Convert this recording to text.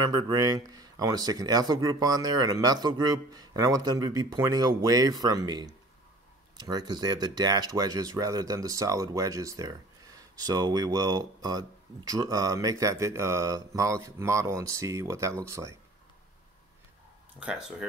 Membered ring. I want to stick an ethyl group on there and a methyl group, and I want them to be pointing away from me, right? Because they have the dashed wedges rather than the solid wedges there. So we will make that model and see what that looks like. Okay, so here.